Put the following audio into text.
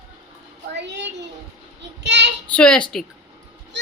Soya stick.